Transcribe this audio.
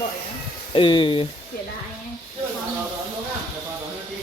เออ เสียดายไง